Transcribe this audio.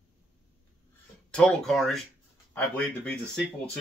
Total Carnage, I believe to be the sequel to